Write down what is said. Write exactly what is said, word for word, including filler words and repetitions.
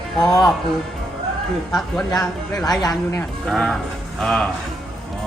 พอปลูกพืชผักสวนยางหลายๆอย่างอยู่เนี่ย อ่าอ่า